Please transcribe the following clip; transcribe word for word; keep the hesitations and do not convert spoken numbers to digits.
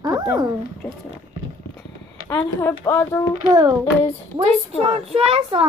Put the Oh. dresser on. And her bottle Who? is this Which one. Dress on?